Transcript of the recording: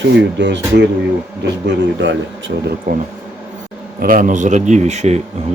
Дозбирую далі цього дракона. Рано зрадів і ще й.